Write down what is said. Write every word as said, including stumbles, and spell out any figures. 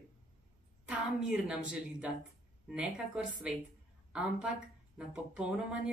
Ta mir nam želi dati, ne kakor svet, ampak na popolnoma.